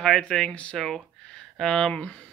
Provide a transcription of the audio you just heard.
Hide things. So,